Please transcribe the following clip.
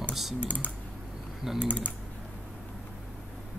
OCP. إحنا نيجي.